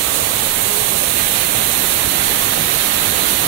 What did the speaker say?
(no speech)